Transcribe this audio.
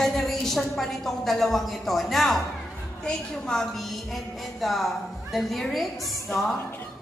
Generation pa nitong dalawang ito. Now, thank you, Mommy. And the lyrics, no?